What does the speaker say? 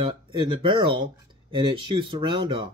in the barrel, and it shoots the round off.